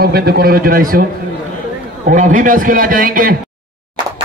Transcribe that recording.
বিন্দু অনুৰোধ জনাইছো। और अभी मैच खेला जाएंगे।